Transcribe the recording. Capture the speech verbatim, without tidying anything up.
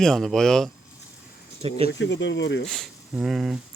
Yani bayağı Oradaki kadar var ya. Hmm.